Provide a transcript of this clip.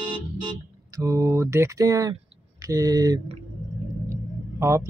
तो देखते हैं कि आप।